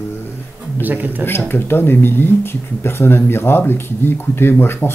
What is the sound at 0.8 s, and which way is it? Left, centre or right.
Speech, right.